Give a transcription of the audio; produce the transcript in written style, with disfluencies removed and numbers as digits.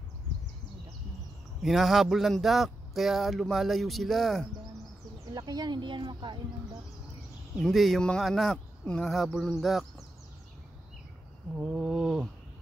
May duck na. Hinahabol ng duck, kaya lumalayo sila. Dahan-dahan na sila. Laki yan, hindi yan makain ng duck. Hindi, yung mga anak, hinahabol ng duck. Oh.